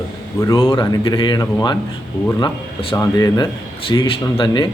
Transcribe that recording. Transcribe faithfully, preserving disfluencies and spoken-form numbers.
ഗുരോർ അനുഗ്രഹേണ പുമാൻ പൂർണ്ണ പ്രശാന്തേന്ന് ശ്രീകൃഷ്ണൻ തന്നെ.